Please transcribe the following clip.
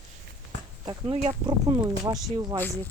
Так, ну я пропоную вашій увазі.